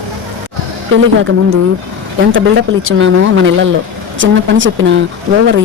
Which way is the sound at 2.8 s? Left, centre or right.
Right.